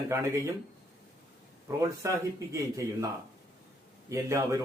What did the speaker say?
കാണുകയും പ്രോത്സാഹിപ്പിക്കുകയും ചെയ്യുന്ന എല്ലാവരും.